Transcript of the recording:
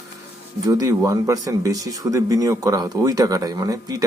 যদি 1% বেশি সুদে বিনিয়োগ করা হতো ওই টাকাটাই, মানে পি।